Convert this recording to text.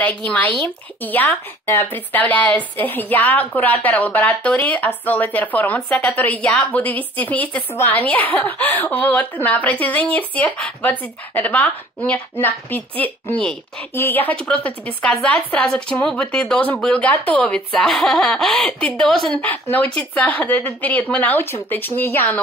Дорогие мои, я представляюсь, я куратор лаборатории соло-перформанса, который я буду вести вместе с вами вот, на протяжении всех 22 на 5 дней. И я хочу просто тебе сказать сразу, к чему бы ты должен был готовиться. Ты должен научиться за этот период, мы научим, точнее я